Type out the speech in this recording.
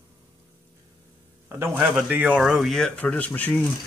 I don't have a DRO yet for this machine.